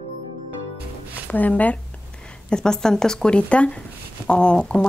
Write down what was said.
Pueden ver, es bastante oscurita o como